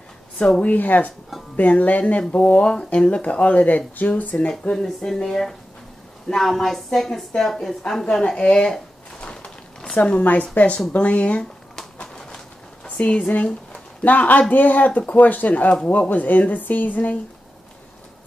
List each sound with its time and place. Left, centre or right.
0.6 s speech: left
2.6 s speech: centre; by 4.5 s left
4.5 s a woman's voice: centre
9.2 s a sound: left
10.2 s speech: left
11.7 s a sound: centre
14.0 s speech: left